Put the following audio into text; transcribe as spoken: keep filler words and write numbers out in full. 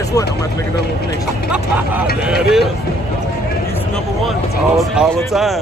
Guess what? I'm about to make another one for next year. There it is. Houston number one. All, all the time.